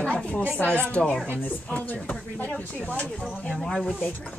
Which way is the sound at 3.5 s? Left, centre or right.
Centre.